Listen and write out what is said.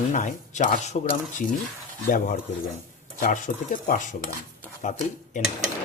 রান্নায় 400 গ্রাম চিনি ব্যবহার করবেন, 400 থেকে 500 গ্রাম, তাতেই এনাফ।